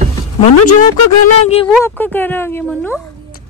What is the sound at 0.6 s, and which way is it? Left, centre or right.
Speech, left.